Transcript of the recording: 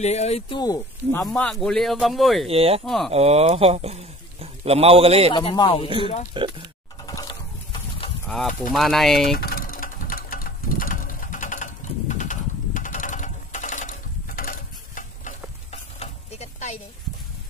Golek itu. Lama golek Bang Boy. Iya ya. Oh. Lemau kali. Lemau itu dah. Ah, Puma naik. Di ketai ni.